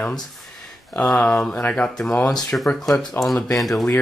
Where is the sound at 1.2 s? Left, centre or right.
Centre.